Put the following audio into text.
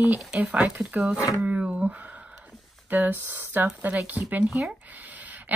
If I could go through the stuff that I keep in here.